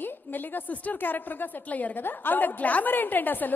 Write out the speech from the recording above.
మెల్లిగా sister character గా settle అయ్యారు కదా, ఆవిడ గ్లామర్ ఏంటండి అసలు?